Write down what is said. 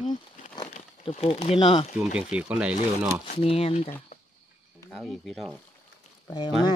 ตุปุอยู่เนาะ จุ่มจังสีคนใดเร็วเนาะ แม่นจ้ะ ขาวอีกพี่น้อง ไปเอามา